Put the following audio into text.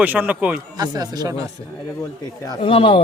কই স্বর্ণ কই? আছে আছে, স্বর্ণ আছে।